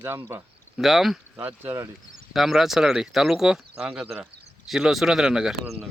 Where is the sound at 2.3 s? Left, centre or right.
Centre.